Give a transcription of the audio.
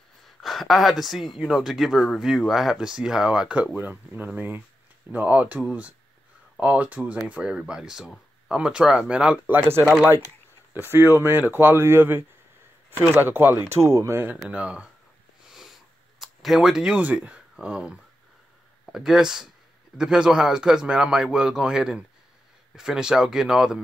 I had to see, you know, to give it a review, I have to see how I cut with them. You know what I mean? You know, all tools ain't for everybody. So I'm gonna try it, man. Like I said, I like the feel, man, the quality of it. Feels like a quality tool, man. And can't wait to use it. I guess it depends on how it cuts, man. I might well go ahead and finish out getting all the